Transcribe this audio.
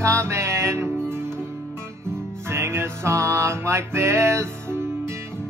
Come in, sing a song like this.